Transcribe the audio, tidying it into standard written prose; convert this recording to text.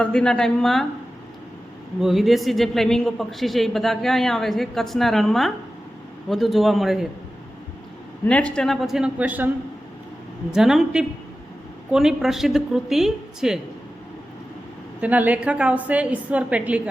શરદીના ટાઈમમાં વિદેશી જે ફ્લેમિંગો પક્ષી છે એ બધા ક્યાં અહીંયા આવે છે? કચ્છના રણમાં વધુ જોવા મળે છે. નેક્સ્ટ, એના પછીનો ક્વેશ્ચન, જન્મટીપ કોની પ્રસિદ્ધ કૃતિ છે? તેના લેખક આવશે ઈશ્વર પેટલીકર.